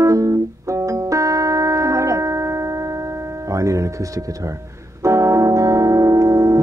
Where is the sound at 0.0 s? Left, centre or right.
Right.